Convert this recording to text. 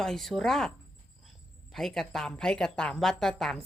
อยสุราษฎร์ ไผก็ตามไผก็ตามวัดตาตาม